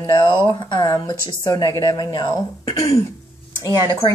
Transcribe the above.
Which is so negative, I know. And according